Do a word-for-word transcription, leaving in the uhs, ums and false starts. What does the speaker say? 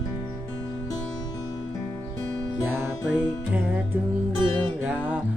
อย่าไปแค่ถึงเรื่องราว